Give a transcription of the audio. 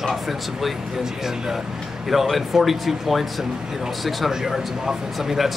Offensively, and you know, and 42 points and, you know, 600 yards of offense. I mean, that's